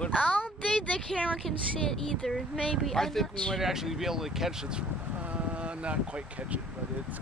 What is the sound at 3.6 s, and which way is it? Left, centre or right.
Speech, centre.